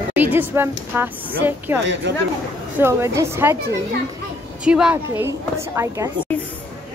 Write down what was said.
We just went past security, so we're just heading to our gate, I guess.